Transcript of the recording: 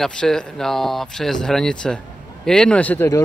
Na přejezd hranice. Je jedno, jestli to je do